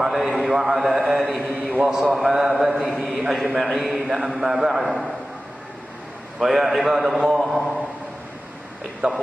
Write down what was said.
عليه وعلى آله وصحابته أجمعين. أما بعد، فيا عباد الله، اتقوا.